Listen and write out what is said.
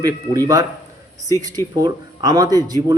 পরিবার। 64, আমাদের জীবনে।